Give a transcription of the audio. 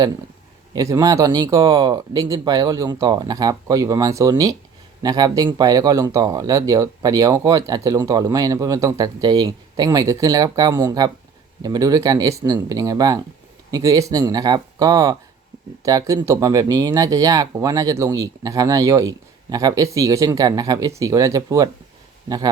M15 ตอนนี้ก็เด้งขึ้นไปแล้วก็ลงต่อนะครับ ก็อยู่ประมาณโซนนี้นะครับ เด้งไปแล้วก็ลงต่อ แล้วเดี๋ยวประเดี๋ยวก็อาจจะลงต่อหรือไม่นะเพราะมันต้องตัดสินใจเอง แท่งใหม่เกิดขึ้นแล้วครับ9โมงครับ เดี๋ยวมาดูด้วยกัน S1 เป็นยังไงบ้าง นี่คือ S1 นะครับ ก็ จะขึ้นตบมาแบบนี้น่าจะยาก ผมว่าน่าจะลงอีกนะครับ น่าจะย่ออีกนะครับ S4 ก็เช่นกันนะครับ S4 ก็น่าจะพรวด นะครับ